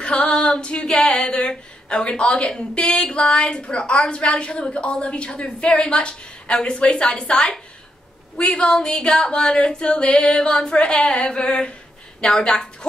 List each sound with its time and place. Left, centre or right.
0.0 s female singing: left
2.7 s a woman's voice: centre